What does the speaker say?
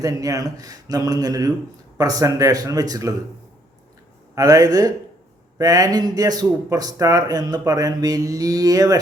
തന്നെയാണ് നമ്മളിങ്ങനൊരു പ്രസൻറ്റേഷൻ വെച്ചിട്ടുള്ളത്. അതായത് pan India super star എന്ന് പറയാൻ വലിയ